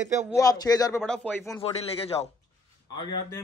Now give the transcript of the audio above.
वो आप 6000 रुपये बड़ा आईफोन 14 लेके जाओ। आगे आते हैं।